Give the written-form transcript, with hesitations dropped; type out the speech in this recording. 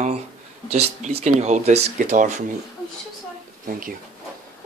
Just please, can you hold this guitar for me? Oh, sure, sorry. Thank you.